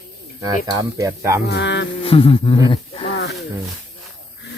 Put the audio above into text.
5383 มา อืม